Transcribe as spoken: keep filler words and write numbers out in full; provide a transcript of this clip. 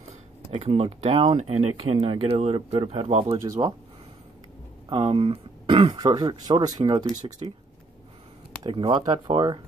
It can look down, and it can uh, get a little bit of head wobblage as well. Um, shoulders can go three sixty. They can go out that far.